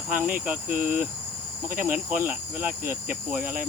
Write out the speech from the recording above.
พังนี่ก็คือ มันก็จะเหมือนคนแหละเวลาเกิดเจ็บป่วยอะไร